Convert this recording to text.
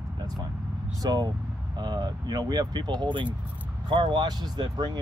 That's fine. So, you know, we have people holding car washes that bring